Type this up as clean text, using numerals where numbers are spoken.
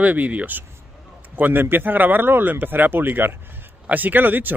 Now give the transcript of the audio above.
Vídeos. Cuando empiece a grabarlo, lo empezaré a publicar. Así que lo dicho.